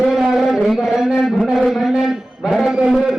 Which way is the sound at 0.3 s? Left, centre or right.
Centre.